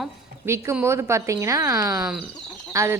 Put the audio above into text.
விற்கும்போது பார்த்திங்கன்னா அது.